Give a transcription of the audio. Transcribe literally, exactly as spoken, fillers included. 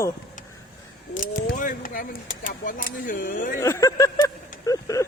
โอ้ยลูกนั้นมันจับบอลลั่นเฉย